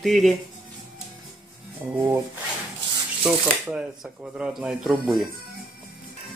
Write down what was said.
Вот. Что касается квадратной трубы.